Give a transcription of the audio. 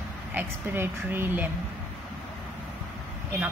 Expiratory limb. In